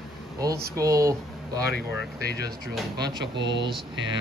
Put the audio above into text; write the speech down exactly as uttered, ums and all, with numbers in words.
Old school body work. They just drilled a bunch of holes and